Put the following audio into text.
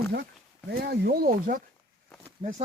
Olacak veya yol olacak.